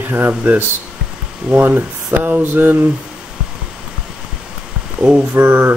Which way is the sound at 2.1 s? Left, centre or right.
Right.